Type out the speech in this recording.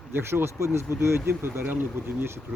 Якщо Господь не збудує дім, то даремно будівничі.